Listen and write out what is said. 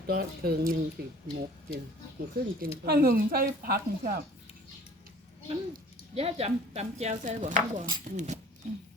ตอนเทิงหนึ่งสิหมกกินมันขึ้นกิน ถ้าหนึ่งใส่ผักนี่แซ่บ มันย่าจำตำแจวใส่บ่ให้บ่ อืม